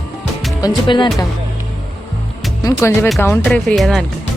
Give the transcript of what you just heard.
கொஞ்சம் பேர் தான் இருக்காங்க. கொஞ்சம் பேர் கவுண்டரே ஃப்ரீயாக தான் இருக்குது.